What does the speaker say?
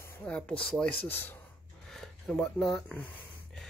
Apple slices and whatnot.